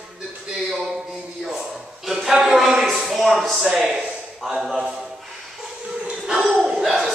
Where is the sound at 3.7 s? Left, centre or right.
Centre.